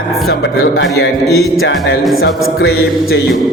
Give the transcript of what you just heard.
സംഭവങ്ങൾ അറിയാൻ ഈ ചാനൽ സബ്സ്ക്രൈബ് ചെയ്യൂ.